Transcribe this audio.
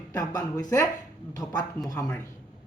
প্ৰত্যাহ্বান হৈছে ধপাত মহামাৰী।